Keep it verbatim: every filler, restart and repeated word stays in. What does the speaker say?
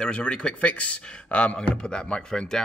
There is a really quick fix. Um, I'm gonna put that microphone down.